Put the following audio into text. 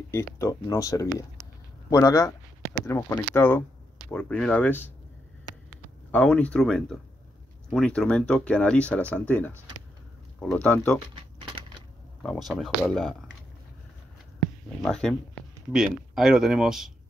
Esto no servía. Bueno, acá ya tenemos conectado por primera vez a un instrumento. Un instrumento que analiza las antenas. Por lo tanto, vamos a mejorar la imagen. Bien, ahí lo tenemos.